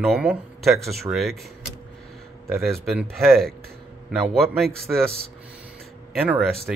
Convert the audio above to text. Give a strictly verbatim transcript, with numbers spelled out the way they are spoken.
Normal Texas rig that has been pegged. Now what makes this interesting